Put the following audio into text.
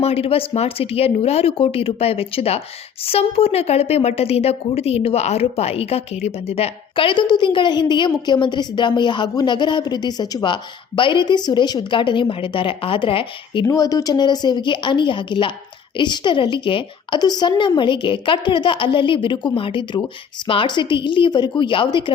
ಮಾಡಿರುವ ಸ್ಮಾರ್ಟ್ ಸಿಟಿಯ ನೂರಾರು ಕೋಟಿ ರೂಪಾಯಿ ವೆಚ್ಚದ ಸಂಪೂರ್ಣ ಕಳಪೆ ಮಟ್ಟದಿಂದ ಕೂಡಿದೆ ಎನ್ನುವ ಆರೋಪ ಈಗ ಕೇಳಿಬಂದಿದೆ. ಕಳೆದೊಂದು ತಿಂಗಳ ಹಿಂದೆಯೇ ಮುಖ್ಯಮಂತ್ರಿ ಸಿದ್ದರಾಮಯ್ಯ ಹಾಗೂ ನಗರಾಭಿವೃದ್ಧಿ ಸಚಿವ ಬೈರತಿ ಸುರೇಶ್ ಉದ್ಘಾಟನೆ ಮಾಡಿದ್ದಾರೆ. ಆದರೆ ಇನ್ನೂ ಅದು ಜನರ ಸೇವೆಗೆ ಅಣಿಯಾಗಿಲ್ಲ. ಇಷ್ಟರಲ್ಲಿಯೇ ಅದು ಸಣ್ಣ ಮಳೆಗೆ ಕಟ್ಟಡದ ಅಲ್ಲಲ್ಲಿ ಬಿರುಕು ಮಾಡಿದ್ರೂ ಸ್ಮಾರ್ಟ್ ಸಿಟಿ ಇಲ್ಲಿಯವರೆಗೂ ಯಾವುದೇ ಕ್ರಮ.